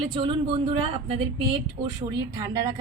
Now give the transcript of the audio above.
চলুন বন্ধুরা, আপনাদের পেট ও শরীর ঠান্ডা রাখা।